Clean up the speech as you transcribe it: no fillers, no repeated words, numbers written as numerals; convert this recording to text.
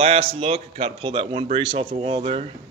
Last look, got to pull that one brace off the wall there.